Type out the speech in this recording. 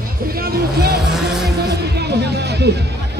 Obrigado, Lucas. Obrigado, Renato.